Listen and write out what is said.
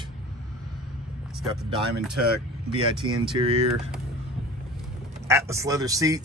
It's got the Diamond Tuck VIT interior, Atlas leather seats.